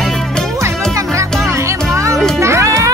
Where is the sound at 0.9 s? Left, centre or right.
Right.